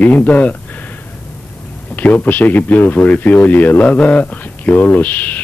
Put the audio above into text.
Και όπως έχει πληροφορηθεί όλη η Ελλάδα και όλος